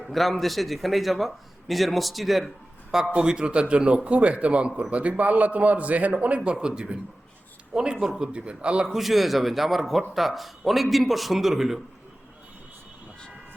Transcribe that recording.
গ্রাম দেশে যেখানেই যাবা, নিজের মসজিদের পাক পবিত্রতার জন্য খুব এহতেমাম করবা। দেখবা আল্লাহ তোমার জেহেন অনেক বরকত দিবেন, অনেক বরকত দিবেন। আল্লাহ খুশি হয়ে যাবেন যে আমার ঘরটা অনেক দিন পর সুন্দর হইল।